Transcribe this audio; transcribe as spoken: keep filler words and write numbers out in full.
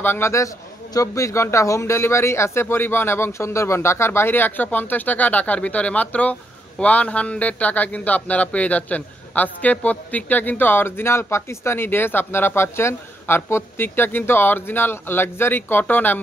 বাংলাদেশ চব্বিশ ঘন্টা home delivery, SA পরিবহন এবং সুন্দরবন। ঢাকার বাইরে একশো পঞ্চাশ টাকা, ঢাকার ভিতরে মাত্র ওয়ান হান্ড্রেড টাকা কিন্তু আপনারা পেয়ে যাচ্ছেন। আজকে প্রত্যেকটা কিন্তু অরিজিনাল পাকিস্তানি ড্রেস আপনারা পাচ্ছেন, আর প্রত্যেকটা কিন্তু original luxury cotton.